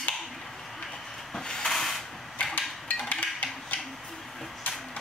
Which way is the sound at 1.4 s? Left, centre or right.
Centre.